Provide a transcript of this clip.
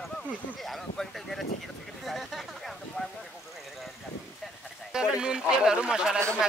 नुन तेलहरू मसलाहरू।